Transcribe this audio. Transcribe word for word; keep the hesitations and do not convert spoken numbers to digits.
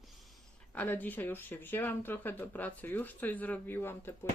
Ale dzisiaj już się wzięłam trochę do pracy, już coś zrobiłam, te płytki.